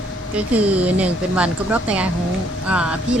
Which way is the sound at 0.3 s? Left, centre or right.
Centre.